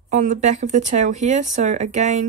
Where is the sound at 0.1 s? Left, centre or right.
Right.